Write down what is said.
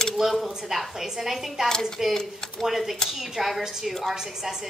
Local to that place. And I think that has been one of the key drivers to our successes.